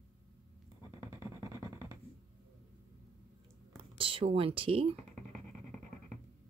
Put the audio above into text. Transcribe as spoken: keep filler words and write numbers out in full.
twenty.